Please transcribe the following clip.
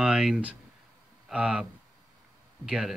Get it.